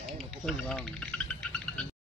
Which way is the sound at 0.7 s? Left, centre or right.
Centre.